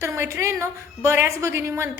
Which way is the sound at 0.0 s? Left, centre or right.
Right.